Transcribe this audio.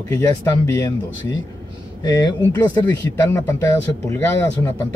Que ya están viendo, ¿sí? Un clúster digital, una pantalla de 12 pulgadas, una pantalla